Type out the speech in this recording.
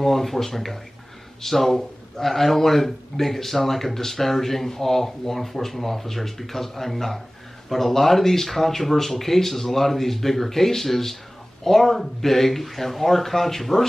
Law enforcement guy. So I don't want to make it sound like I'm disparaging all law enforcement officers, because I'm not. But a lot of these controversial cases, a lot of these bigger cases are big and are controversial.